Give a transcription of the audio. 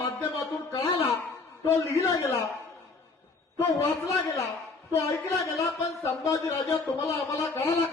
माध्यमातून कळाला, तो लिहिला गेला, तो वाचला गेला, तो ऐकला गेला, पण संभाजी राजा तुम्हाला आम्हाला कळाला.